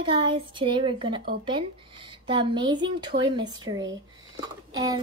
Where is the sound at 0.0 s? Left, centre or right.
Centre.